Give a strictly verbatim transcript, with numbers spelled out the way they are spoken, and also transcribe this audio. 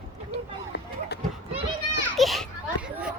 토끼.